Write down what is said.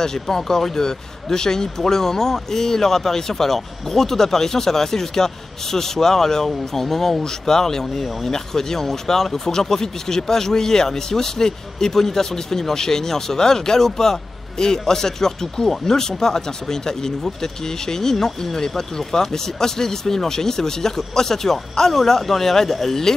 J'ai pas encore eu de shiny pour le moment et leur apparition, enfin leur gros taux d'apparition, ça va rester jusqu'à ce soir, à l'heure où, enfin au moment où je parle, et on est mercredi au moment où je parle. Donc faut que j'en profite puisque j'ai pas joué hier. Mais si Osley et Ponyta sont disponibles en shiny, en sauvage, Galopa et Ossatueur tout court ne le sont pas. Ah tiens, ce Ponyta il est nouveau, peut-être qu'il est shiny. Non, il ne l'est pas, toujours pas. Mais si Osley est disponible en shiny, ça veut aussi dire que Ossatueur Alola dans les raids l'est.